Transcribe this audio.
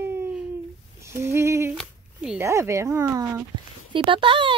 You love it, huh? Say bye-bye.